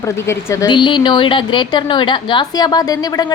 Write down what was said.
പ്രതികരിച്ചത്. ദില്ലി, നോയിഡ, ഗ്രേറ്റർ നോയിഡ, ഗാസിയാബാദ് എന്നിവിടങ്ങളിൽ.